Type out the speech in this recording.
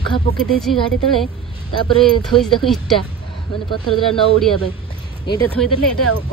ପକେଇ ଦେଇଛି ଗାଡ଼ି ତଳେ, ତାପରେ ଥୋଇଛି ଦେଖ ଇଟା, ମାନେ ପଥର ଦ୍ୱାରା ନ ଉଡ଼ିବା ପାଇଁ। ଏଇଟା ଥୋଇଦେଲେ ଏଇଟା।